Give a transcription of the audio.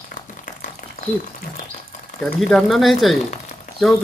ठीक, कभी डरना नहीं चाहिए, क्यों?